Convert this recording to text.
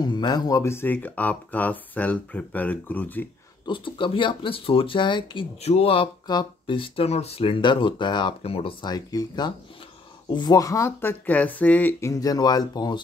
मैं हूं अभिषेक, आपका सेल्फ रिपेयर गुरुजी। दोस्तों, कभी आपने सोचा है कि जो आपका पिस्टन और सिलेंडर होता है आपके मोटरसाइकिल का, वहां तक कैसे इंजन ऑयल पहुंचता?